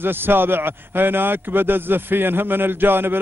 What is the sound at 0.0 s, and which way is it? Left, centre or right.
A man's voice, right.